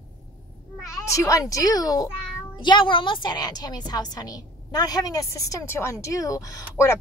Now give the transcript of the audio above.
To undo. Yeah, we're almost at Aunt Tammy's house, honey. Not having a system to undo or to